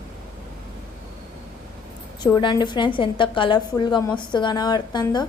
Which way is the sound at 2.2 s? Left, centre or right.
Centre.